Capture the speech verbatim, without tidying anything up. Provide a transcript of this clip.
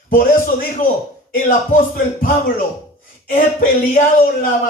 Por eso dijo el apóstol Pablo: he peleado la